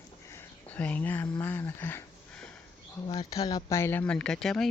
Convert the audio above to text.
สวยงามมากนะคะ เพราะว่าถ้าเราไปแล้วมันก็จะไม่